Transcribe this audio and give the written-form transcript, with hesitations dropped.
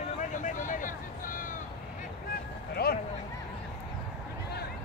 Medio, medio, medio. Perón.